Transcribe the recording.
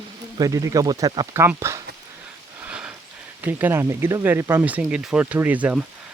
Pwede di kamo set up camp. Kay kanami gid, very promising gid for tourism.